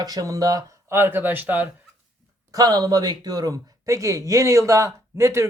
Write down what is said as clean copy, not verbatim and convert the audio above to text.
Akşamında arkadaşlar kanalıma bekliyorum. Peki yeni yılda ne tür